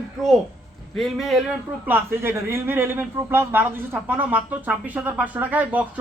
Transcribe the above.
Pro, Realme 11 pro plus, এই যে এটা রিয়েলমির 11 প্রো প্লাস 12/256, মাত্র 26,500 টাকায় বক্স।